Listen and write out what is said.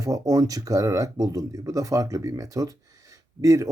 10 çıkararak buldum diyor. Bu da farklı bir metot. 1.